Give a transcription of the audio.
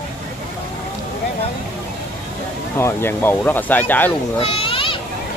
Thôi, vàng bầu rất là sai trái luôn rồi.